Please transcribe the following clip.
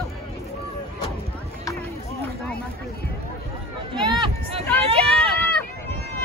Yeah!